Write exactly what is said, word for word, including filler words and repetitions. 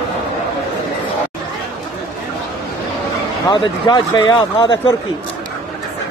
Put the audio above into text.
هذا دجاج بياض، هذا تركي.